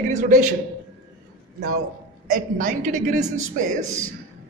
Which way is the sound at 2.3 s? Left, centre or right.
Right.